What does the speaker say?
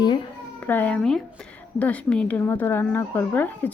প্রায় আমি 10 মিনিটের মতো রান্না করব।